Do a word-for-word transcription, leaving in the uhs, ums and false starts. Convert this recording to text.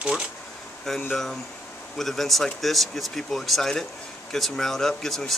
Sport. And um, with events like this, it gets people excited, gets them riled up, gets them excited.